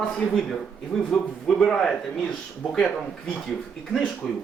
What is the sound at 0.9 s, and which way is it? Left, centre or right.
Speech, centre.